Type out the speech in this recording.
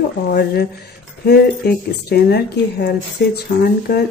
और फिर एक स्ट्रेनर की हेल्प से छान कर।